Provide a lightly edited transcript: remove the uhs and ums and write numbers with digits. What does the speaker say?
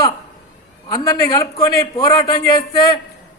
అందరినీ కలుపుకొని పోరాటం చేస్తే.